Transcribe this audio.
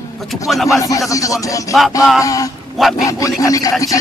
Nachukua nafasi hii sasa tuombe. Baba wa mbinguni, katika jina